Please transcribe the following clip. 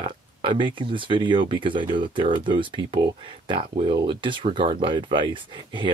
I'm making this video because I know that there are those people that will disregard my advice.